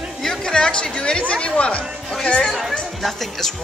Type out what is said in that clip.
You can actually do anything you want, okay? Nothing is